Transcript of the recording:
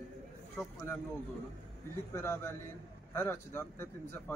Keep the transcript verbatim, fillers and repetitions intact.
Çok önemli olduğunu, birlik beraberliğin her açıdan hepimize faydalı.